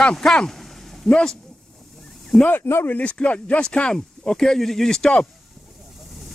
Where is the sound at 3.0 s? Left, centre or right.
Centre.